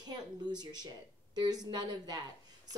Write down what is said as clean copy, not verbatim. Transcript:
Can't lose your shit. There's none of that. So.